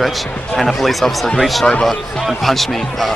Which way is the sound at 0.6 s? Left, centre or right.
Centre.